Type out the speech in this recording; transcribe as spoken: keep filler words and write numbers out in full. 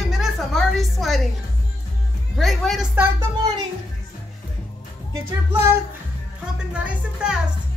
Minutes, I'm already sweating. Great way to start the morning. Get your blood pumping nice and fast.